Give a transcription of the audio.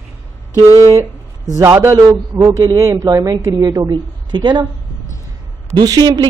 कि ज़्यादा लोगों के लिए एम्प्लॉयमेंट क्रिएट होगी, ठीक है ना। दूसरी।